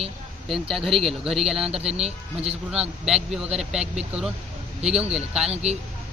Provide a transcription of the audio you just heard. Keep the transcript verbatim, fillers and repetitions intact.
त्यांच्या घरी गेलो. घरी गेल्यानंतर त्यांनी म्हणजे पूर्ण बॅग बी वगैरे पॅक बिक करून हे घेऊन गेले, कारण की.